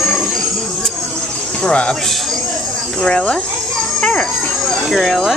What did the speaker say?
Perhaps. Gorilla, Arab. Gorilla.